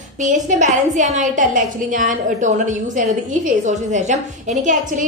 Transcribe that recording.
pHനെ balance ചെയ്യാനായിട്ടല്ല actually ഞാൻ toner use ചെയ്യുന്നത്. ഈ ഫേസ് വാഷിന് ശേഷം എനിക്ക് ആക്ച്വലി.